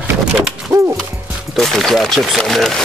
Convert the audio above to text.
So, ooh, throw some dry chips on there.